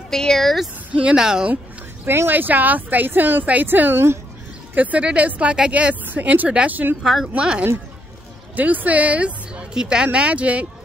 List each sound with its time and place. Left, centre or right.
0.1 s speech: centre
0.9 s speech: centre
2.0 s speech: right
4.7 s speech: right
7.0 s speech: centre
7.3 s speech: centre
8.5 s a woman's voice: right